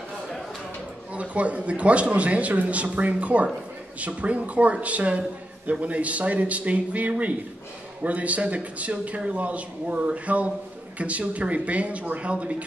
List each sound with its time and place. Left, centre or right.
1.1 s a man's voice: right